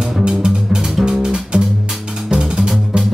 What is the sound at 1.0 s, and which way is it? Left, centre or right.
Music, centre.